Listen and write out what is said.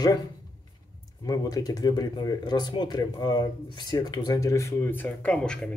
Мы вот эти две бритвы рассмотрим, а все, кто заинтересуется камушками,